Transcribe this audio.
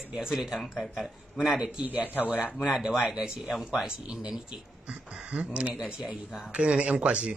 Ɗaya Sulitan Karkar, muna da T ɗaya Taura, muna da Y ƙarshe 'Yan Kwashi, inda nike. Mu ne ƙarshe a Jigawa. Kai ne na 'Yan Kwashi.